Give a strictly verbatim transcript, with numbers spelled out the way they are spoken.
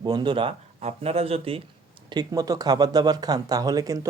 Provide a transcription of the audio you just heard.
বন্ধুরা, আপনারা যদি ঠিকমতো খাবার দাবার খান তাহলে কিন্তু।